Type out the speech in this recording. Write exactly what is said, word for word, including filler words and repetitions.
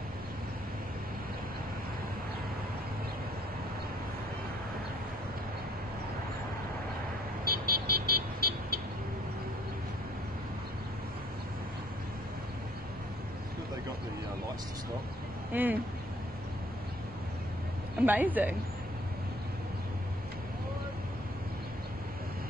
Good they got the uh, lights to stop. Mm. Amazing.